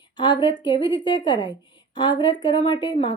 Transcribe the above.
આ વ્રત કેવી રીતે કરાય? આ વ્રત કરવા માટે.